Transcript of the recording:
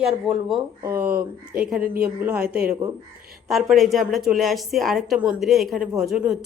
আর বলবো, এখানে নিয়মগুলো হয়তো এরকম। তারপরে এই যে আমরা চলে আসছি আরেকটা মন্দিরে, এখানে ভজন হচ্ছে।